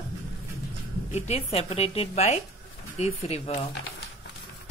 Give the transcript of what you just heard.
It is separated by this river.